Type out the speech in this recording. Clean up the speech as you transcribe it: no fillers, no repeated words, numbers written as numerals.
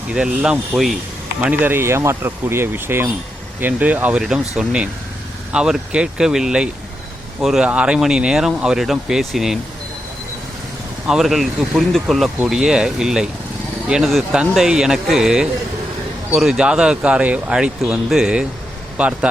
இதெல்லாம் பொய், மனிதரை ஏமாற்றக்கூடிய விஷயம் என்று அவரிடம் சொன்னேன். அவர் கேட்கவில்லை. ஒரு அரை மணி நேரம் அவரிடம் பேசினேன். அவர்களுக்கு புரிந்து கொள்ளக்கூடிய இல்லை. எனது தந்தை எனக்கு ஒரு ஜாதகக்காரை அழைத்து வந்து பார்த்தார்.